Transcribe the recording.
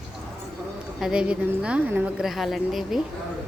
అదేవిధంగా నవగ్రహాలండి ఇవి.